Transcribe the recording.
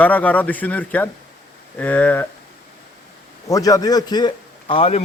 Kara kara düşünürken hoca diyor ki, alim.